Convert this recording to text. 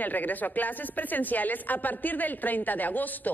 El regreso a clases presenciales a partir del 30 de agosto.